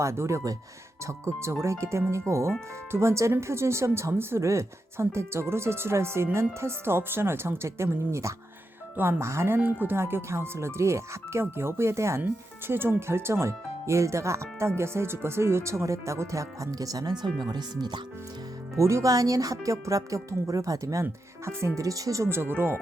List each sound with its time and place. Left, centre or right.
0.0 s speech: right
9.0 s speech: right
9.7 s speech: right
12.6 s speech: right
14.8 s speech: right
18.8 s speech: right
22.3 s speech: right